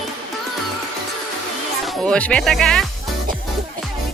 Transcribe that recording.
ಓ ಶ್ವೇತಕ.